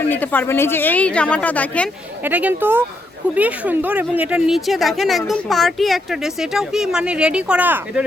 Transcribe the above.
নিতে পারবেন। এই যে এই জামাটা দেখেন, এটা কিন্তু খুবই সুন্দর এবং এটা নিচে দেখেন একদম পার্টি একটা ড্রেস। এটাও কি মানে রেডি করা? এটা।